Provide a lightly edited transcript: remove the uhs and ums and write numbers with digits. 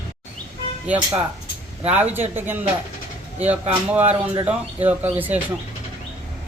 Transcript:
ఈ యొక్క రావి చెట్టు కింద ఈ యొక్క అమ్మవారు ఉండటం ఇది ఒక విశేషం.